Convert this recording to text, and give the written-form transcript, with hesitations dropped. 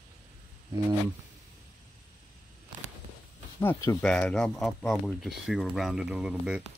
Not too bad. I'll probably just feel around it a little bit.